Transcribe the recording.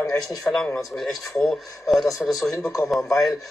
Echt nicht verlangen. Also bin ich echt froh, dass wir das so hinbekommen haben, weil